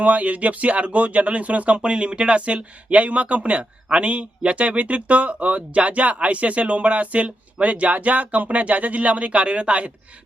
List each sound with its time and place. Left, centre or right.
0.0 s speech: right